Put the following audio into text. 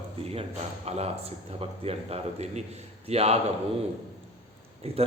భక్తి అంటారు. అలా సిద్ధభక్తి అంటారు దీన్ని. త్యాగము, ఇతర.